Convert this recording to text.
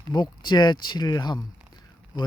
목재칠함.